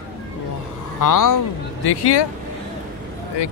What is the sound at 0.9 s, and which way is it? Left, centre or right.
Speech, left.